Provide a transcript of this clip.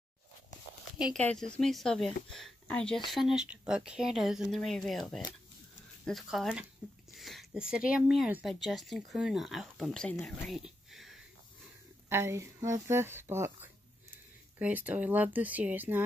Hey guys, it's me, Sylvia. I just finished a book. Here it is in the review of it. It's called The City of Mirrors by Justin Kruna. I hope I'm saying that right. I love this book. Great story. Love the series. Now